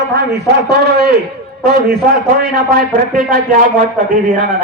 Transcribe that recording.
हा विश्वास थोडो आहे, तो विश्वास थोडी ना पाय प्रत्येकाची आ मत कधी विराना.